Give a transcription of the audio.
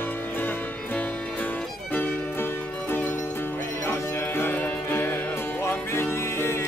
Oaminjlji.